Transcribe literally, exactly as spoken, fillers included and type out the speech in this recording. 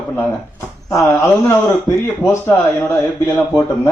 அப்படின்னாங்க. ஆஹ் அதை வந்து நான் ஒரு பெரிய போஸ்டா என்னோட எஃபில எல்லாம் போட்டிருந்தேன்.